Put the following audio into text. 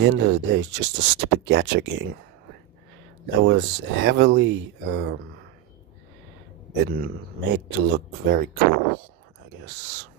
The end of the day, it's just a stupid gacha game that was heavily been made to look very cool, I guess.